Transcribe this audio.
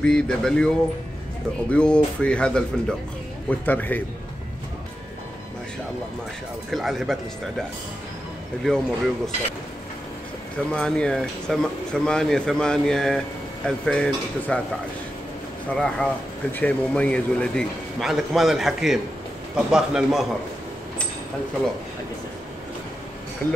BW ضيوف في هذا الفندق والترحيب. ما شاء الله ما شاء الله، كل على هبات الاستعداد. اليوم الريوق الصبح 8/8/2019. صراحة كل شيء مميز ولذيذ. مع لقمان الحكيم طباخنا الماهر. Thanks a lot.